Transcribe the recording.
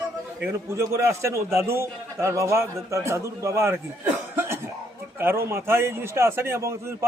এখানে পুজো করে আসছেন। ওর দাদু, তার বাবা, তার দাদুর বাবা আর কি, কারো মাথায় এই জিনিসটা আসেনি এবং এতদিন।